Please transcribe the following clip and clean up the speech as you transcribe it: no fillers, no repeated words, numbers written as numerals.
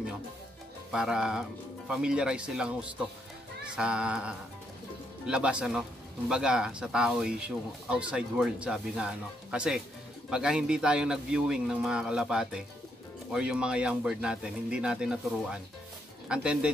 Nyo para familiarize silang husto sa labas, ano. Kumbaga sa tao is yung outside world, sabi nga, ano. Kasi pagka hindi tayo nag-viewing ng mga kalapate or yung mga young bird natin, hindi natin naturuan, ang tendency